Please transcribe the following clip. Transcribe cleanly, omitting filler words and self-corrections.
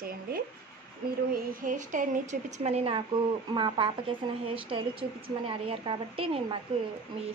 చేయండి. మీరు ఈ హెయిర్ స్టైల్ని చూపించమని, నాకు మా పాపకేసిన హెయిర్ స్టైల్ చూపించమని అడిగారు కాబట్టి నేను మాకు మీ